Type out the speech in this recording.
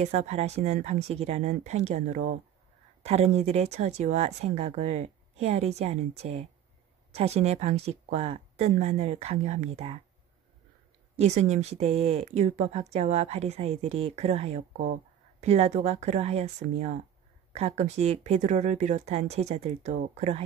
께서 바라시는 방식이라는 편견으로 다른 이들의 처지와 생각을 헤아리지 않은 채 자신의 방식과 뜻만을 강요합니다. 예수님 시대에 율법학자와 바리사이들이 그러하였고 빌라도가 그러하였으며 가끔씩 베드로를 비롯한 제자들도.